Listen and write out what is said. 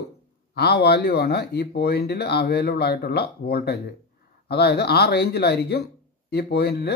ആ വാല്യൂ ആണ് ഈ പോയിന്റിൽ അവൈലബിൾ ആയിട്ടുള്ള വോൾട്ടേജ്. അതായത് ആ റേഞ്ചിലായിരിക്കും ഈ പോയിന്റിൽ.